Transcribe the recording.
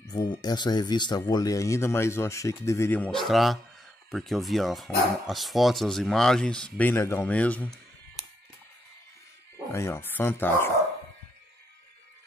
Essa revista vou ler ainda, mas eu achei que deveria mostrar, porque eu vi as fotos, as imagens, bem legal mesmo. Aí, ó, fantástico.